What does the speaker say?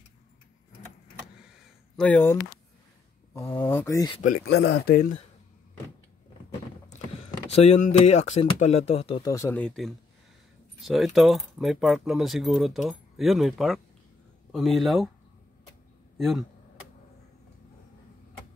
Ngayon, okay, balik na natin. So Hyundai Accent pala to, 2018. So ito, may park naman siguro to. Ayun, may park. Umilaw. Yun.